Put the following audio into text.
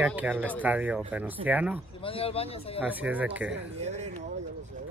Aquí al estadio Venustiano. Así es de que.